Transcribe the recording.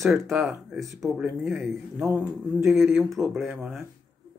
Consertar esse probleminha aí. Não, não diria um problema, né?